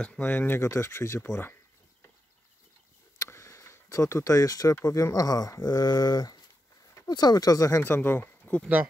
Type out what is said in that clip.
Na niego też przyjdzie pora. Co tutaj jeszcze powiem? Aha, no cały czas zachęcam do kupna.